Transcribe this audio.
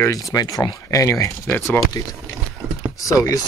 It's made from. Anyway, that's about it. So you